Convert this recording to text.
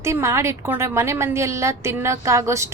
ಮಾಡಿಟ್ಕೊಂಡ್ರೆ ಮನೆ ಮಂದಿ ಎಲ್ಲ ತಿನ್ನೋಕ್ಕಾಗೋಷ್ಟು.